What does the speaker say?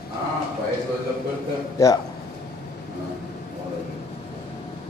Ah, para eso es la puerta. Yeah. Ah, órale.